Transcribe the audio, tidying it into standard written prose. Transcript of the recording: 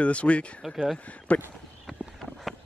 This week. Okay. But.